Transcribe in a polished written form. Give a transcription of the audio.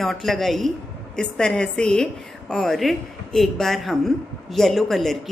Not लगाई इस तरह से, और एक बार हम येलो कलर की।